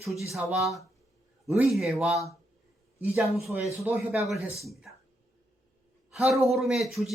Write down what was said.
주지사와 의회와 이 장소에서도 협약을 했습니다. 하르호름의.